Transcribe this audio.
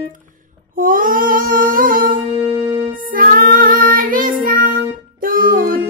हो सा रे सा तो।